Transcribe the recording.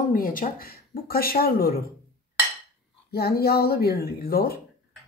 Olmayacak. Bu kaşar loru. Yani yağlı bir lor.